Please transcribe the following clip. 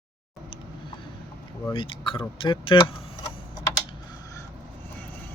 Треба відкрутити.